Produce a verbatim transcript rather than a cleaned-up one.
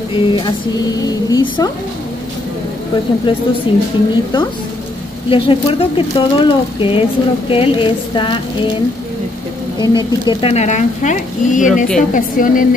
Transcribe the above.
Eh, así liso, por ejemplo estos infinitos. Les recuerdo que todo lo que es broquel está en, en etiqueta naranja y en esta ocasión en